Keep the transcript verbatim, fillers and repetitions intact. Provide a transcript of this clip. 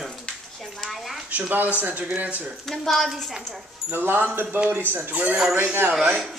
Shambhala. Shambhala Center, good answer. Nambadi Center. Nalanda Bodhi Center, where we are right now, right?